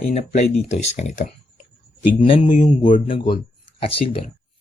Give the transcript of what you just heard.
In-apply dito is ganito. Tignan mo yung word na gold at silver.